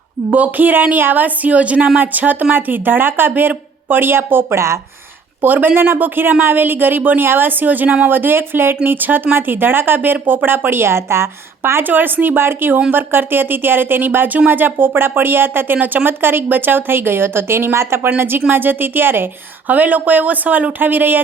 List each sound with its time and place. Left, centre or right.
0.3 s a woman's voice: right
4.5 s speech: right
5.4 s a woman's voice: right
11.8 s a woman's voice: right